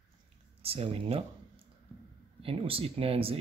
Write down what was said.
تساوي لنا n أس 2 زائد.